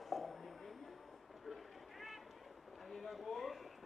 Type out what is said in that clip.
Allez, la gauche.